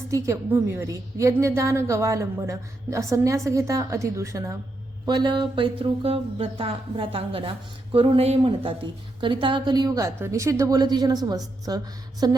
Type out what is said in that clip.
भूमीवरी. यज्ञदान गवालंबन संन्यास घेता अतिदूषण पल पैतृक भ्रातांगना करू नये म्हणताती. करिता कलियुगात निषिद्ध बोलती जन समस्त.